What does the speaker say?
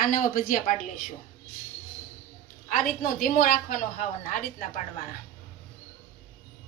આને હવે ભજીયા પાડી લઈશું. આ રીતનો ધીમો રાખવાનો હાવ અને આ રીતના પાડવાના.